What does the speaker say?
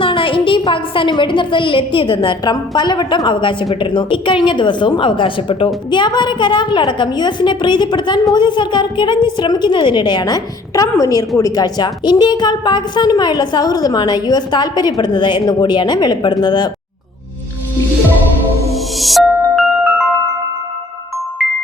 ഇന്ത്യയും പാകിസ്ഥാനും വെടിനിർത്തലിൽ എത്തിയതെന്ന് ട്രംപ് പലവട്ടം അവകാശപ്പെട്ടിരുന്നു. ഇക്കഴിഞ്ഞ ദിവസവും അവകാശപ്പെട്ടു. വ്യാപാര കരാറിലടക്കം യുഎസിനെ പ്രീതിപ്പെടുത്താൻ മോദി സർക്കാർ കിടഞ്ഞു ശ്രമിക്കുന്നതിനിടെയാണ് ട്രംപ് മുനീർ കൂടിക്കാഴ്ച. ഇന്ത്യയെക്കാൾ പാകിസ്ഥാനുമായുള്ള സൗഹൃദമാണ് യുഎസ് താൽപര്യപ്പെടുന്നത് എന്നുകൂടിയാണ് വെളിപ്പെടുന്നത്.